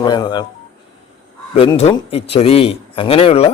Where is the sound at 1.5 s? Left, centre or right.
Left.